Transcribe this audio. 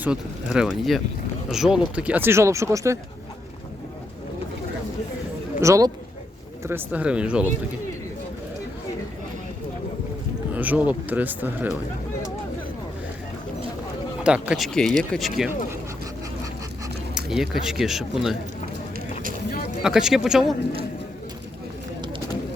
500 гривень. Є жолоб такий. А цей жолоб що коштує? Жолоб? 300 гривень жолоб такий. Жолоб 300 гривень. Так, качки, є качки. Є качки, шипуни. А качки по чому?